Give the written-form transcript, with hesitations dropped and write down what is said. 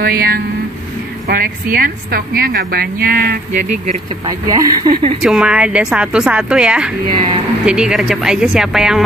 Yang koleksian stoknya nggak banyak, jadi gercep aja. Cuma ada satu-satu ya. Iya. Jadi gercep aja siapa yang